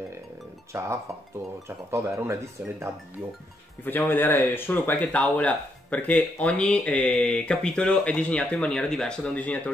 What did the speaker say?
Ci ha fatto avere un'edizione da Dio. Vi facciamo vedere solo qualche tavola perché ogni capitolo è disegnato in maniera diversa da un disegnatore.